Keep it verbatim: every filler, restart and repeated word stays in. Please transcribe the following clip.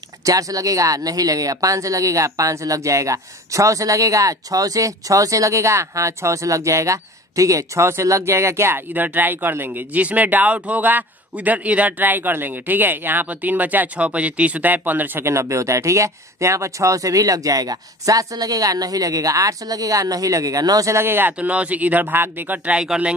चार से लगेगा नहीं लगेगा, पाँच से लगेगा, पाँच से लग जाएगा, छः से लगेगा, छः से छः से लगेगा, हाँ छः से लग जाएगा, ठीक है, छः से लग जाएगा क्या, इधर ट्राई कर लेंगे, जिसमें डाउट होगा उधर इधर ट्राई कर लेंगे, ठीक है। यहाँ पर तीन बचा, छः पच्चीस तीस होता है, पंद्रह छः के नब्बे होता है, ठीक है। तो यहाँ पर छः से भी लग जाएगा, सात से लगेगा नहीं लगेगा, आठ से लगेगा नहीं लगेगा, नौ से लगेगा तो नौ से इधर भाग देकर ट्राई कर लेंगे।